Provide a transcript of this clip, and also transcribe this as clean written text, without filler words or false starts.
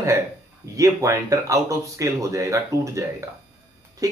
है, ये pointer out of scale हो जाएगा, टूट जाएगा। ठीक।